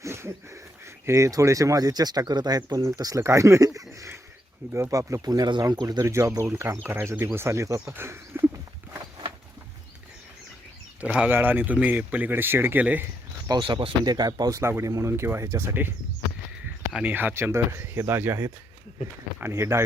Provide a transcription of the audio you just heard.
हे थोडेसे माझे चेष्टा करत आहेत, पण तसलं काय नाही. गप आपलं पुण्याला जाऊन कुठेतरी जॉब बघून काम करायचं दिवस आले आता. तर हा गाळा आणि तुम्ही पलीकडे शेड केले पावसापासून, ते काय पाऊस लागू नये म्हणून किंवा ह्याच्यासाठी. आणि हा चंदर, हे दाजी आहेत आणि हे डाळ.